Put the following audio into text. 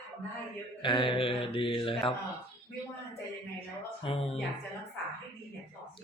ทำได้เยอะ เออดีเลยครับ ไม่ว่าจะยังไงแล้วอะค่ะอยากจะรักษาให้ดีอย่างต่อเนื่อง